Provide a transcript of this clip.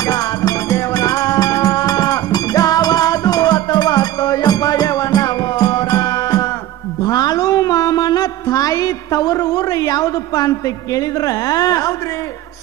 ಯಾದು ದೇವರ ಯಾವಾದು ಅಥವಾ ಯಪ್ಪ ಯವನ ಓರ. ಬಾಳು ಮಾಮನ ತಾಯಿ ತವರು ಊರು ಯಾವುದಪ್ಪ ಅಂತ ಕೇಳಿದ್ರ ಯಾವ್ದ್ರಿ?